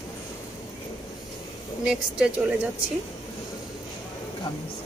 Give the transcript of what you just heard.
নেক্সটে চলে যাচ্ছি। কামিজ।